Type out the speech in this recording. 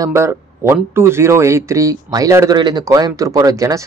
Number 12083 மயிலாடுதுறையிலேருந்து Coimbatore போகிற.